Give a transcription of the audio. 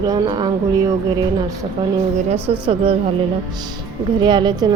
आंघोळी वगैरे, नाश्ता पाणी वगैरे असं सगळं झालेलं. घरी आल्याच्या.